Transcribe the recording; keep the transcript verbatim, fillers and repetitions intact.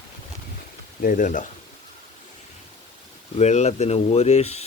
ദേ ഇത് കണ്ടോ, വെള്ളത്തിന് ഒരു.